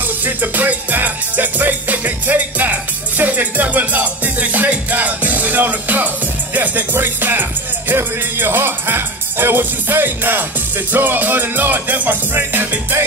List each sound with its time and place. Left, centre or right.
0.2 s music: right